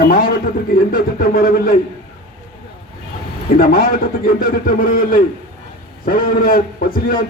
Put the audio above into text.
மாவட்டத்திற்கு எந்த திட்டம் வரவில்லை. இந்த மாவட்டத்துக்கு எந்த திட்டம் வரவில்லை. சகோதரர் பசிலியான்.